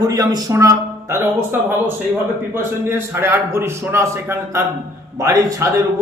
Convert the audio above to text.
ভরি আমি সোনা, তাদের অবস্থা ভালো, সেইভাবে প্রিপারেশন নিয়ে 8.5 ভরি সোনা সেখানে তার বাড়ির ছাদের উপর।